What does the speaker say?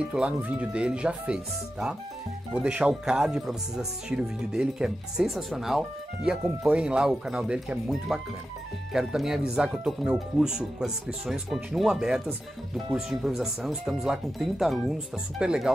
Lá no vídeo dele já fez, tá? Vou deixar o card para vocês assistirem o vídeo dele, que é sensacional, e acompanhem lá o canal dele, que é muito bacana. Quero também avisar que eu tô com o meu curso, com as inscrições continuam abertas do curso de improvisação, estamos lá com 30 alunos, tá super legal.